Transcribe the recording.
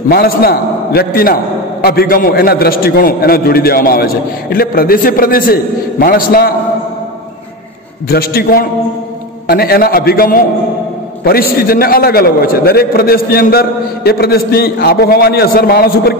માણસના, વ્યક્તિના અભિગમો, એના દ્રષ્ટિકોણો એના જોડી દેવામાં આવે છે. એટલે પ્રદેશે પ્રદેશે માણસના દ્રષ્ટિકોણ અને એના અભિગમો પરિસ્થિતિજન્ય અલગ અલગ હોય છે. દરેક પ્રદેશની અંદર એ પ્રદેશની આબોહવાની અસર માણસ ઉપર.